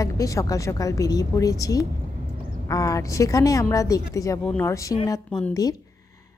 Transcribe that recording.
লাগবে। সকাল সকাল বেরিয়ে পড়েছি, আর সেখানে আমরা দেখতে যাব নরসিংহনাথ মন্দির।